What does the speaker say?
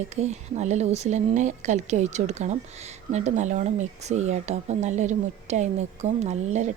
നല്ല ലൂസിൽ തന്നെ കലക്കി ഒഴിച്ചു കൊടുക്കണം. എന്നിട്ട് നല്ലോണം മിക്സ് ചെയ്യുക കേട്ടോ. അപ്പം നല്ലൊരു മുറ്റായി നിൽക്കും, നല്ലൊരു.